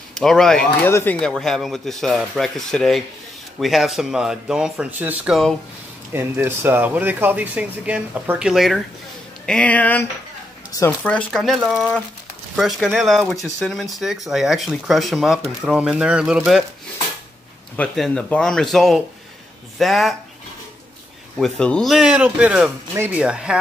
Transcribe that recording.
All right, and the other thing that we're having with this breakfast today, we have some Don Francisco in this, what do they call these things again? A percolator. And some fresh canela. Fresh canela, which is cinnamon sticks. I actually crush them up and throw them in there a little bit. But then the bomb result, that with a little bit of maybe a half.